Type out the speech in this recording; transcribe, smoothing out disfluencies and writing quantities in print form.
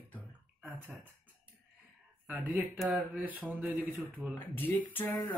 দেখতে হবে। আচ্ছা আচ্ছা আচ্ছা। আর ডিরেক্টরের সম্বন্ধে যদি কিছু একটু বলো। ডিরেক্টর।